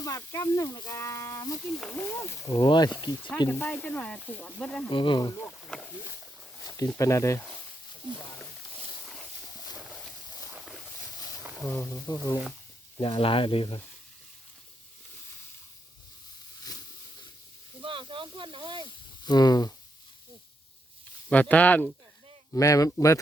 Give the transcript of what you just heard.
บาทกำหนึ่งแล้วก็มากินกับหมู โอ้ย กิน ข้างกระต่ายจนว่าปวดเบิดแล้ว กินไปนะเด้อ หญ้าหลายอีหลี ผู้บ่าวสองคนน่ะเฮ้ย ว่าต้าน แม่เมื่อ